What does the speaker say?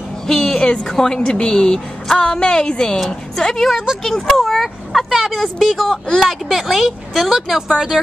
He is going to be amazing. So if you are looking for a fabulous beagle like Bentlee, then look no further.